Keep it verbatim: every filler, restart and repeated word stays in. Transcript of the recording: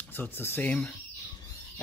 So it's the same.